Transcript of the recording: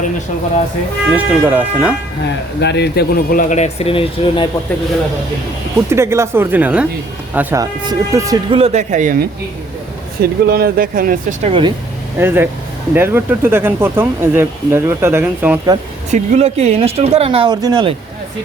Install করা আছে। Install করা আছে না? হ্যাঁ, গাড়িতে কোনো খোলা গাড়ি অ্যাক্সিডেন্ট হিস্ট্রি নাই, প্রত্যেক গ্লাস অরিজিনাল। প্রতিটা গ্লাস অরিজিনাল, হ্যাঁ? জি। আচ্ছা, একটু সিটগুলো দেখাই আমি। সিটগুলো অনেক দেখানোর চেষ্টা করি। এই যে ড্যাশবোর্ডটা একটু দেখেন প্রথম, এই যে ড্যাশবোর্ডটা দেখেন, চমৎকার। সিটগুলো কি ইনস্টল করা না অরিজিনালে? হ্যাঁ, সিট।